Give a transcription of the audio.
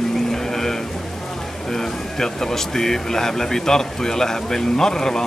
Teatavasti läheb läbi Tartu ja läheb veel Narva.